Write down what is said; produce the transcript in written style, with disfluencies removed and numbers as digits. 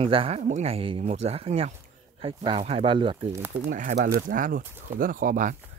Giá mỗi ngày một giá khác nhau. Khách vào 2-3 lượt thì cũng lại 2-3 lượt giá luôn, rất là khó bán.